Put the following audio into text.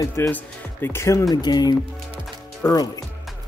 Like this, they're killing the game early.